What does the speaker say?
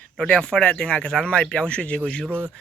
Nottingham Forest အသင်းကကစားသမားပြောင်းရွှေ့ကြေးကိုယူရို